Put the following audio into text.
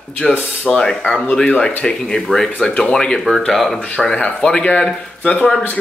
Just like, I'm literally like taking a break because I don't want to get burnt out and I'm just trying to have fun again. So that's why I'm just